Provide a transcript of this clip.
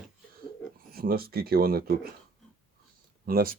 Наскільки вони тут? На